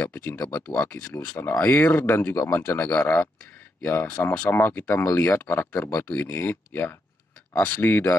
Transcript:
Pecinta batu akik seluruh tanah air dan juga mancanegara. Ya, sama-sama kita melihat karakter batu ini ya, asli.